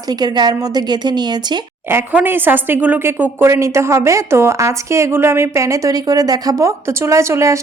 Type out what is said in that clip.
সাসলিকের গায়ের মধ্যে গেঁথে নিয়েছি। এখন এই সাসলিকগুলোকে কুক করে নিতে হবে। তো আজকে এগুলো আমি প্যানে তৈরি করে দেখাবো। তো চুলায় চলে।